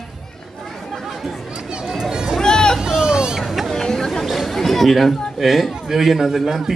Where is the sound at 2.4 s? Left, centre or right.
Centre.